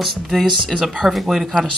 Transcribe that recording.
This is a perfect way to kind of